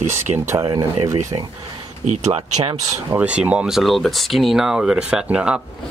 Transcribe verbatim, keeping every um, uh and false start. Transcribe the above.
Skin tone and everything. Eat like champs. Obviously mom's a little bit skinny now. We've got to fatten her up.